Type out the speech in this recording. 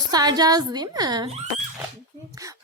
Göstereceğiz değil mi?